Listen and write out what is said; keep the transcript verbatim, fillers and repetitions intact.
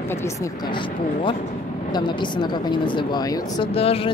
Подвесных кашпо. Там написано, как они называются даже.